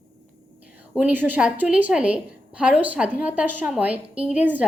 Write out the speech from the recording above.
1947 সালে ভারত স্বাধীনতার সময় ইংরেজরা।